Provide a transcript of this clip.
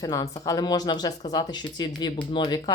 Фінансах. Але можна вже сказати, що ці дві бубнові